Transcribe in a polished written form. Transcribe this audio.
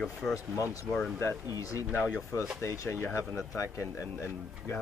Your first months weren't that easy. Now your first stage and you have an attack and you have.